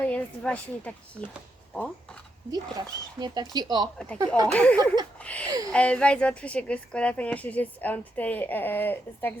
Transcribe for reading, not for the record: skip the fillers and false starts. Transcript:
To jest właśnie taki o. Witraż, nie taki o. Taki o. Bardzo łatwo się go składa, ponieważ już jest on tutaj tak.